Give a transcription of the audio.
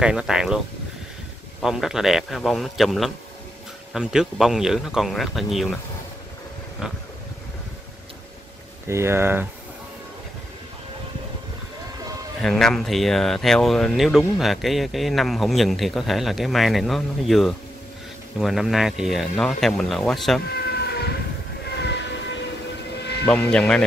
Cây nó tàn luôn. Bông rất là đẹp ha, bông nó chùm lắm. Năm trước bông giữ nó còn rất là nhiều nè. Đó. Thì hàng năm thì theo nếu đúng là cái năm hỗn nhừng thì có thể là cái mai này nó vừa, nhưng mà năm nay thì nó theo mình là quá sớm. Bông dàn mai này.